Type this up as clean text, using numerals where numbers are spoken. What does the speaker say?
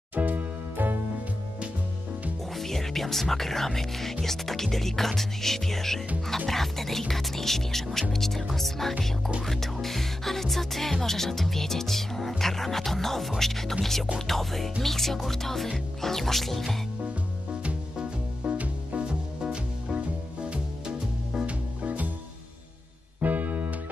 Uwielbiam smak ramy. Jest taki delikatny i świeży. Naprawdę delikatny i świeży może być tylko smak jogurtu. Ale co ty możesz o tym wiedzieć? Ta rama to nowość, to miks jogurtowy. Miks jogurtowy? Niemożliwe.